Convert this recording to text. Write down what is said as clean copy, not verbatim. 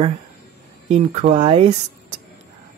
In Christ.